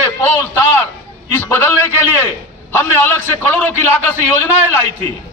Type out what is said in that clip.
पोल तार इस बदलने के लिए हमने अलग से करोड़ों की लागत से योजनाएं लाई थी।